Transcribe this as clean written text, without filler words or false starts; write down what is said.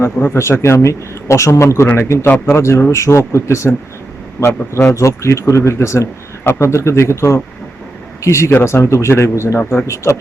কোনো পেশাকে আমি অসম্মান করি না, কিন্তু আপনারা যেভাবে শো অফ করতেছেন বা আপনারা জব ক্রিয়েট করে ফেলতেছেন, আপনাদেরকে দেখে তো কি শিকার আছে আমি তো সেটাই বুঝি না। আপনারা।